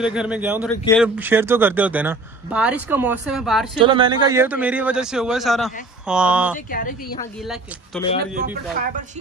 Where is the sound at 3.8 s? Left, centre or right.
Centre.